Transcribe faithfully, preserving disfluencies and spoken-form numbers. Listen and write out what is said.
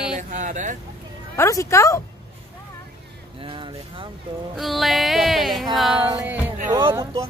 Leha dah. Baru si kau? Ya, leha tu. Leha, leha. Oh, butuh.